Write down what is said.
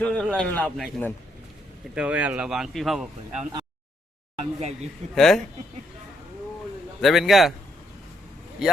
লাভ নাই। নেন। এটা ওই আল্লাহ বাংতি পাবো কই? এখন আমি যাই। হ্যাঁ, যাবেন গা?